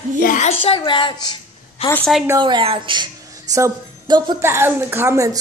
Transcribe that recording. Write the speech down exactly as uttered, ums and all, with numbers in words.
Yeah, hashtag ranch, hashtag no ranch. So go put that in the comments.